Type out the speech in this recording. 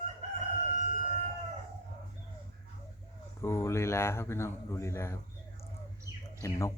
ดูลีลาครับพี่น้องดูลีลาครับ เห็นนก